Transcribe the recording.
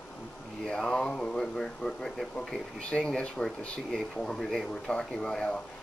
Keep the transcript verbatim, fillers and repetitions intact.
Yeah, we're, we're, we're, okay, if you're seeing this, we're at the C E A forum today. We're talking about how